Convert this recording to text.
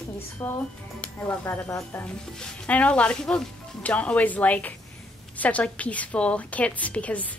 Peaceful. I love that about them. And I know a lot of people don't always like such like peaceful kits because